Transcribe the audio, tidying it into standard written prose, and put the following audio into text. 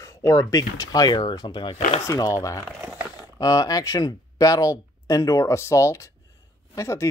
Or a big tire or something like that. I've seen all that. Action Battle Endor Assault. I thought these